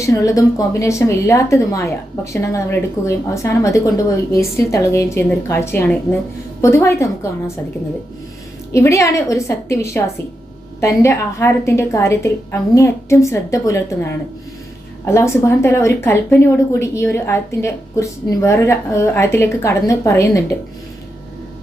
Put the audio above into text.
ഉള്ളതും കോമ്പിനേഷൻ ഇല്ലാത്തതുമായ ഭക്ഷണങ്ങൾ നമ്മൾ എടുക്കുകയും അവസാനം അത് കൊണ്ടുപോയി വേസ്റ്റിൽ തള്ളുകയും ചെയ്യുന്ന ഒരു കാഴ്ചയാണ് ഇന്ന് പൊതുവായി നമുക്ക് കാണാൻ സാധിക്കുന്നത്. ഇവിടെയാണ് ഒരു സത്യവിശ്വാസി തന്റെ ആഹാരത്തിന്റെ കാര്യത്തിൽ അങ്ങേയറ്റം ശ്രദ്ധ പുലർത്തുന്നതാണ്. അള്ളാഹു സുബ്ഹാനഹു വ തആല ഒരു കൽപ്പനയോടുകൂടി ഈ ഒരു ആയത്തിന്റെ കുറിച്ച് വേറൊരു ആയത്തിലേക്ക് കടന്ന് പറയുന്നുണ്ട്.